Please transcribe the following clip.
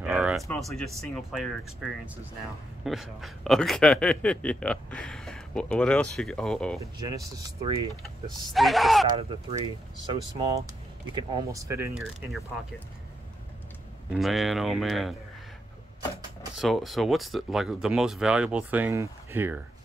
All right. It's mostly just single player experiences now. So. Okay. Yeah. What else you? Oh. The Genesis 3, the sleekest out of the three, so small you can almost fit in your pocket. Man, oh man. Right. So what's the most valuable thing here?